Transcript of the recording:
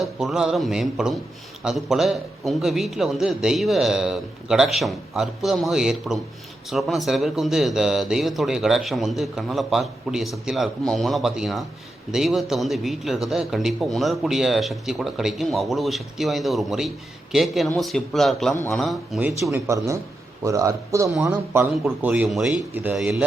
பொருளாதாரம் மேம்படும். அதுபோல் உங்கள் வீட்டில் வந்து தெய்வ கடாட்சம் அற்புதமாக ஏற்படும். சொல்லப்போனால் சில பேருக்கு வந்து இந்த தெய்வத்துடைய கடாட்சம் வந்து கண்ணால் பார்க்கக்கூடிய சக்தியெல்லாம் இருக்கும். அவங்களாம் பார்த்தீங்கன்னா தெய்வத்தை வந்து வீட்டில் இருக்கிறத கண்டிப்பாக உணரக்கூடிய சக்தி கூட கிடைக்கும். அவ்வளவு சக்தி வாய்ந்த ஒரு முறை. கேட்க என்னமோ சிம்பிளாக இருக்கலாம், ஆனால் முயற்சி பண்ணி பாருங்கள், ஒரு அற்புதமான பலன் கொடுக்கக்கூடிய முறை. இதை எல்லா.